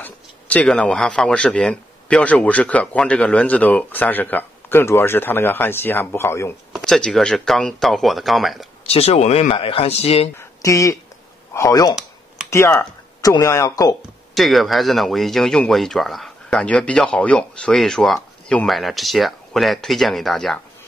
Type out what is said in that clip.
这个呢，我还发过视频，标示50克，光这个轮子都30克，更主要是它那个焊锡还不好用。这几个是刚到货的，刚买的。其实我们买焊锡，第一好用，第二重量要够。这个牌子呢，我已经用过一卷了，感觉比较好用，所以说又买了这些回来推荐给大家。